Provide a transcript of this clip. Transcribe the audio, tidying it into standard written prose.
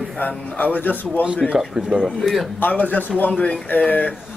And I was just wondering. Speak up, please, brother. I was just wondering.